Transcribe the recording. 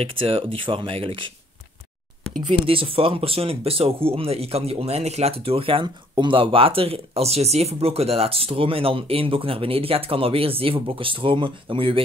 Op die farm eigenlijk. Ik vind deze farm persoonlijk best wel goed, omdat je kan die oneindig laten doorgaan. Omdat water, als je 7 blokken dat laat stromen en dan 1 blok naar beneden gaat, kan dat weer 7 blokken stromen. Dan moet je weer